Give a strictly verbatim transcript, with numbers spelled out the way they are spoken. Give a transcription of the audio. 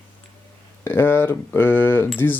Eğer e, diz